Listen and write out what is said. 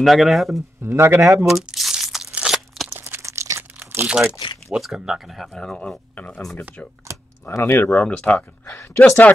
Not gonna happen. Not gonna happen, Blue. Blue's like, what's not gonna happen? I don't get the joke. I don't either, bro. I'm just talking. Just talking.